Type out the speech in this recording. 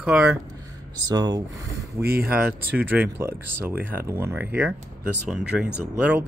Car. So we had two drain plugs. So we had one right here. This one drains a little